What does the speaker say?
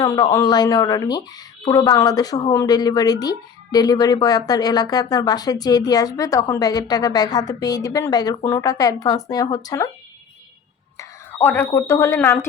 আমরা অনলাইনে অর্ডার নিই, পুরো বাংলাদেশে হোম ডেলিভারি দিই। ডেলিভারি বয় আপনার এলাকায় আপনার বাসায় যেয়ে দিয়ে আসবে, তখন ব্যাগের টাকা ব্যাগ হাতে পেয়ে দিবেন। ব্যাগের কোনো টাকা অ্যাডভান্স নেওয়া হচ্ছে না। অর্ডার করতে হলে নাম।